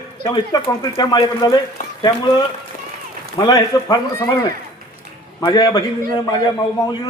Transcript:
त्यामुळे इतकं कॉन्क्रीट काम माझ्याकडे झालं. त्यामुळं मला ह्याचं फार मोठं समाधान आहे. माझ्या या भगिनीनं, माझ्या माऊलीनं.